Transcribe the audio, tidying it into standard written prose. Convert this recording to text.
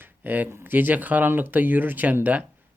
Gece karanlıkta yürürken de.